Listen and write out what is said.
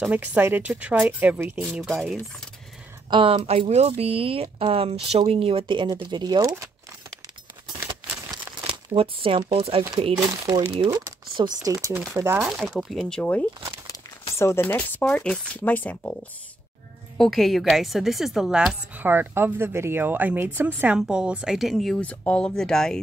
I'm excited to try everything, you guys. I will be showing you at the end of the video what samples I've created for you. So stay tuned for that. I hope you enjoy. So the next part is my samples. Okay, you guys, so this is the last part of the video. I made some samples. I didn't use all of the dyes.